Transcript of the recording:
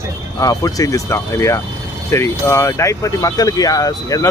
Food changes தான் இல்லையா? சரி, டயட் பற்றி மக்களுக்கு எதனா.